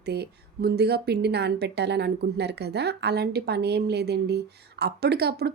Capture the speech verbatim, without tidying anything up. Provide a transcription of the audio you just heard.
ముందుగా పిండి నానపెట్టాలని అనుకుంటున్నారు కదా, అలాంటి పని ఏం లేదండి. అప్పటికప్పుడు.